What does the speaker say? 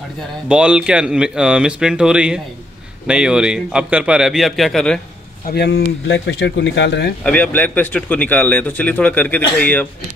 Ball क्या misprint हो रही है? नहीं हो रही। आप कर पा रहे हैं? अभी आप क्या कर रहे हैं? अभी हम ब्लैक पेस्टेड को निकाल रहे हैं। अभी आप ब्लैक पेस्टेड को निकाल रहे हैं, तो चलिए थोड़ा करके दिखाइए आप।